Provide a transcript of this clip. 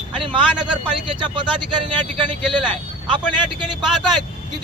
आणि महानगरपालिकेच्या पदाधिकाऱ्यांनी या ठिकाणी केलेला आहे. आपण या ठिकाणी पाहत आहेत की.